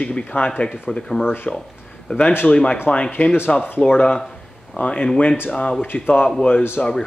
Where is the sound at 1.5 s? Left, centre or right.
Left.